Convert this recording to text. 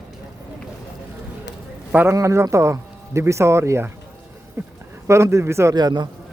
Parang ano lang to, oh, Divisoria. Parang Divisoria, no?